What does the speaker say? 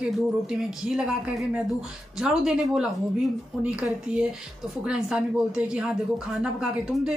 के दूँ, रोटी में घी लगा करके मैं दूँ, झाड़ू देने बोला वो भी वो नहीं करती है। तो फुकरा इंसान भी बोलते हैं कि हाँ देखो खाना पका के तुम दे।